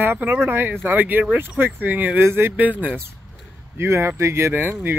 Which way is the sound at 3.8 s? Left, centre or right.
Right.